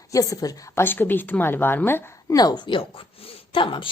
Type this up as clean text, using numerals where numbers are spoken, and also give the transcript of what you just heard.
Ya 0. Başka bir ihtimal var mı? No, yok. Tamam.